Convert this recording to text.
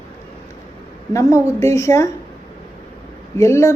ನಮ್ಮ ಉದ್ದೇಶ ಎಲ್ಲರೂ.